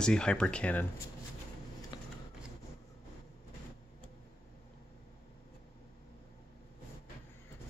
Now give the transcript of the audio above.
Hypercannon.